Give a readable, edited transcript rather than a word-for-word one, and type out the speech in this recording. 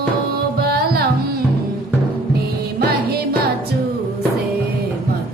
బలం, నీ మహిమ చూసే.